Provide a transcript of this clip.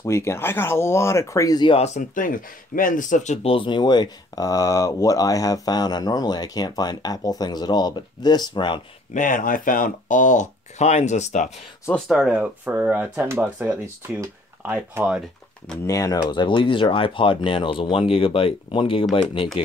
Weekend. I got a lot of crazy awesome things. Man, this stuff just blows me away, what I have found. And normally I can't find Apple things at all, but this round, man, I found all kinds of stuff. So let's start out for 10 bucks. I got these two iPod Nanos. I believe these are iPod Nanos, a 1 gigabyte, 1 gigabyte, and 8